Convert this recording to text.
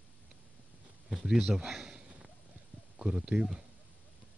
Обрізав, вкоротив.